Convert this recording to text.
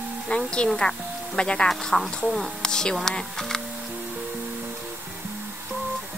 นั่งกินกับบรรยากาศท้องทุ่งชิลมาก